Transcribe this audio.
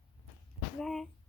Və.